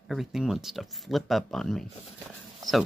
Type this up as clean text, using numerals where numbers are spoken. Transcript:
Everything wants to flip up on me. So